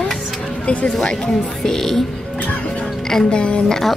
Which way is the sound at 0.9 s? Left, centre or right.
Centre.